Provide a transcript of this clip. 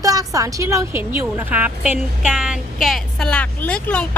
ตัวอักษรที่เราเห็นอยู่นะคะ เป็นการแกะสลักลึกลงไป